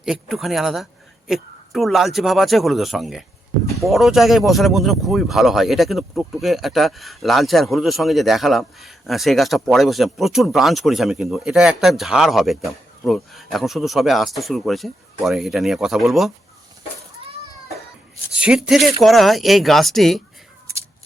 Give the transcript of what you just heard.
একটুখানি আলাদা, একটু লালচে ভাব আছে হলুদের সঙ্গে। বড় জায়গায় বসালে বন্ধুরা খুবই ভালো হয়। এটা কিন্তু টুকটুকে একটা লালচে আর হলুদের সঙ্গে যে দেখালাম, সেই গাছটা পরে বসে প্রচুর ব্রাঞ্চ করেছি আমি, কিন্তু এটা একটা ঝাড় হবে একদম পুরো। এখন শুধু সবে আসতে শুরু করেছে, পরে এটা নিয়ে কথা বলবো। সিট থেকে করা এই গাছটি।